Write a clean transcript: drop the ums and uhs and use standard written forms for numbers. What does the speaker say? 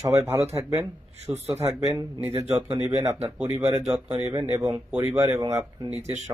সবাই ভালো থাকবেন, সুস্থ থাকবেন, নিজের যত্ন নেবেন, আপনার পরিবারের যত্ন নেবেন এবং পরিবার এবং আপনার নিজের।